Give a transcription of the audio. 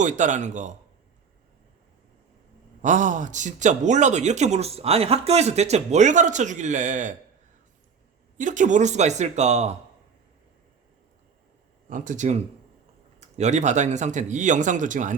있다라는 거. 아, 진짜 몰라도 이렇게 모를 수, 아니, 학교에서 대체 뭘 가르쳐 주길래 이렇게 모를 수가 있을까? 아무튼 지금 열이 받아 있는 상태인데 이 영상도 지금 안